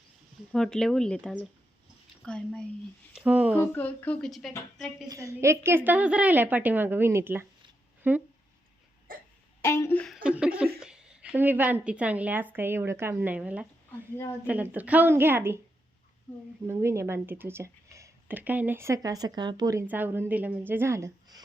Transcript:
होटले उरले तानू. काय माहिती. हो. खो खो खोची प्रॅक्टिस चालली. एक केस तसंच राहिलाय पाठीमागं विनीतला. हं? मी बांधती चांगले, आज काय एवढं काम नाही मला. चला तर खाऊन घ्या आधी, मग विण्या बांधते तुझ्या. तर काय नाही, सकाळ सकाळ पोरींचं आवरून दिलं म्हणजे झालं.